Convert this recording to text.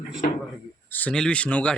Sunil Vishnu.